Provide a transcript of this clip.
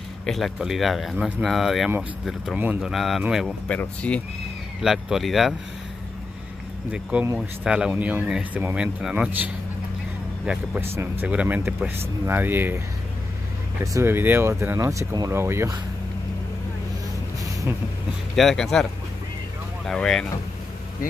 Es la actualidad, ¿verdad? No es nada, digamos, del otro mundo, nada nuevo, pero sí la actualidad de cómo está la Unión en este momento en la noche, ya que pues seguramente pues nadie le sube videos de la noche como lo hago yo. Ya descansar. Está bueno.